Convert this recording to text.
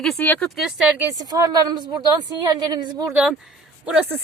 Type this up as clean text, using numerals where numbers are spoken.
Yakıt göstergesi, farlarımız buradan, sinyallerimiz buradan. Burası.